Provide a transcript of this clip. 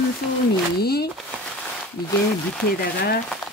수미 이게 밑에다가.